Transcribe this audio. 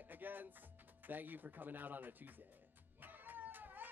Again, thank you for coming out on a Tuesday.